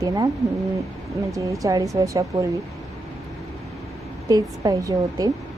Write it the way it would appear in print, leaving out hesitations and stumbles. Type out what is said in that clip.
ना, म्हणजे 40 वर्षापूर्वी, तेच पाहिजे होते.